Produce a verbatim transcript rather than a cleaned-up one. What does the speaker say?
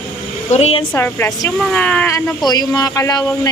Korean surplus. Yung mga ano po, yung mga kalawang na.